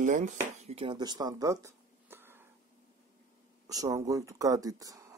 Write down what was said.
Length, you can understand that. So I'm going to cut it.